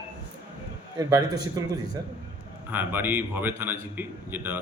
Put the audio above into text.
এর বাড়ি তো শীতলকুচি স্যার? হ্যাঁ, বাড়ি ভবের থানা জিপি, যেটা।